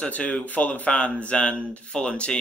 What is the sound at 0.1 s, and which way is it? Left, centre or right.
Speech, left.